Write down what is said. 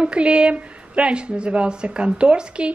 Клеем. Раньше назывался конторский.